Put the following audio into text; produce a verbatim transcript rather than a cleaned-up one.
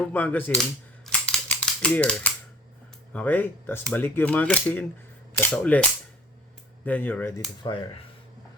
Magazine, clear. Okay? Tapos balik yung magazine, tapos uli. Then you're ready to fire.